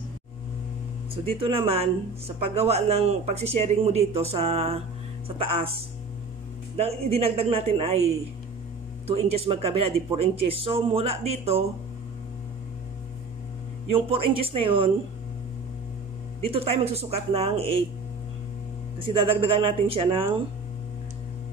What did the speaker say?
So dito naman, sa paggawa ng pagsisharing mo dito sa taas, dinagdag natin ay 2 inches magkabila, di 4 inches. So mula dito, yung 4 inches na yun, dito tayo magsusukat ng 8. Kasi dadagdagan natin siya ng